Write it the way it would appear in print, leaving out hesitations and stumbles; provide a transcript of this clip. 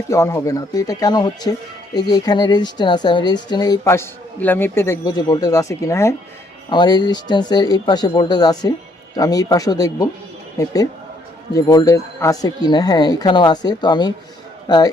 কি অন হবে না। তো এটা কেন হচ্ছে? এই যে এখানে রেজিস্ট্যান্স আছে, আমি রেজিস্ট্যান্সের এই পাশগুলা মেপে দেখবো যে ভোল্টেজ আছে কিনা। হ্যাঁ, আমার রেজিস্ট্যান্সের এই পাশে ভোল্টেজ আছে, তো আমি এই পাশেও দেখব মেপে যে ভোল্টেজ আছে কিনা। হ্যাঁ, এখানেও আছে। তো আমি